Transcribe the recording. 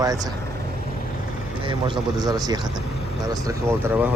І можна буде зараз їхати. Зараз трохи Волтера.